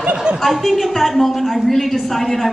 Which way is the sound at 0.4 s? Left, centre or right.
Centre.